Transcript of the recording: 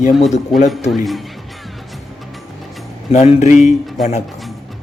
எமது குலத்தொழில். நன்றி, வணக்கம்.